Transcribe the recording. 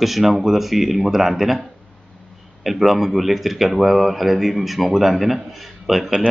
انها موجودة في الموديل عندنا. ال plumbing وال electrical والحاجات دي مش موجودة عندنا. طيب خلينا.